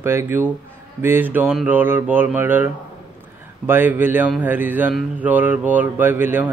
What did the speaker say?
Peggy, based on Rollerball Murder by William Harrison. Rollerball by William.